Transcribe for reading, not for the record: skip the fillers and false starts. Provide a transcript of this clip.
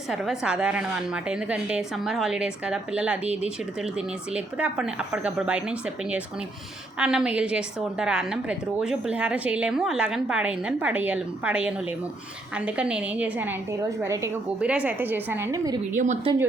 సర్వసాధారణం అనమాట. ఎందుకంటే సమ్మర్ హాలిడేస్ కదా, పిల్లలు అది ఇది చిరుతిళ్ళు తినేసి లేకపోతే అప్పటికప్పుడు బయట నుంచి తెప్పించేసుకుని అన్నం మిగిలి చేస్తూ ఉంటారు. ఆ అన్నం ప్రతిరోజు పులిహోర చేయలేము, అలాగని పాడైందని పడేయనులేము. అందుకని నేనేం చేశానంటే ఈరోజు వెరైటీగా గోబీ రైస్ అయితే చేశానండి. మీరు వీడియో మొత్తం.